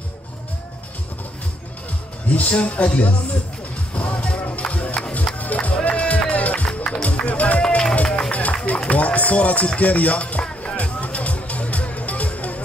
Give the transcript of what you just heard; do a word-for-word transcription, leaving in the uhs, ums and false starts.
هشام أجلاز. وصورة تذكارية.